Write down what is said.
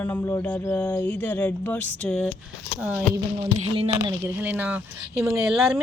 நம்மளோட இது red first, இவங்க வந்து ஹெலினான்னு நினைக்கிறேன். ஹெலினா, இவங்க எல்லாருமே.